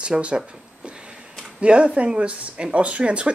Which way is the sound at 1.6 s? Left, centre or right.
Right.